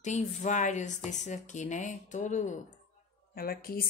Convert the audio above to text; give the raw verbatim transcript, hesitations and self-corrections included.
Tem vários desses aqui, né? Todo... Ela quis.